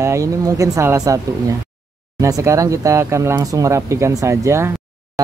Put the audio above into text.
Ini mungkin salah satunya. Nah, sekarang kita akan langsung merapikan saja.